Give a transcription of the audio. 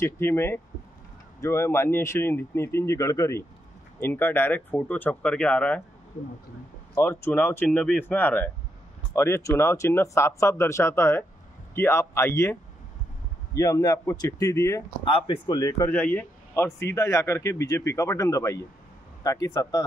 चिट्ठी में जो है माननीय श्री नितिन जी गडकरी, इनका डायरेक्ट फोटो छप करके आ रहा है और चुनाव चिन्ह भी इसमें आ रहा है। और ये चुनाव चिन्ह साफ साफ दर्शाता है कि आप आइए, ये हमने आपको चिट्ठी दी है, आप इसको लेकर जाइए और सीधा जाकर के बीजेपी का बटन दबाइए ताकि सत्ता।